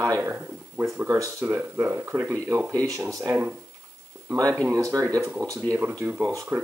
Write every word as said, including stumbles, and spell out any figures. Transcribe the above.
With regards to the, the critically ill patients. And in my opinion, it's very difficult to be able to do both critical